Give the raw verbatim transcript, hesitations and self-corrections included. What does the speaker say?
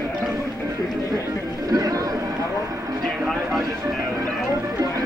Dude, I, I just know that.